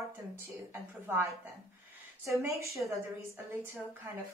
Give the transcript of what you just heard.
Them to and provide them. So make sure that there is a little kind of